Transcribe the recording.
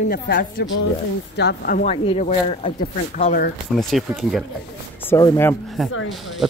The festivals and stuff, I want you to wear a different color. I'm going to see if we can get it. Sorry, ma'am. Sorry.